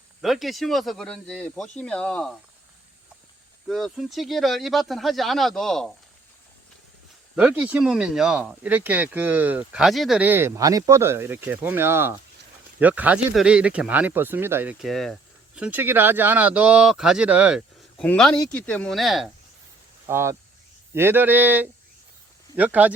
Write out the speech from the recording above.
넓게 심어서 그런지 보시면 그 순치기를 이 밭은 하지 않아도 넓게 심으면요, 이렇게 그 가지들이 많이 뻗어요. 이렇게 보면 이 가지들이 이렇게 많이 뻗습니다. 이렇게 순치기를 하지 않아도 가지를 공간이 있기 때문에 얘들이 여 가지.